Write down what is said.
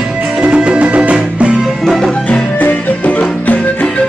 (no speech)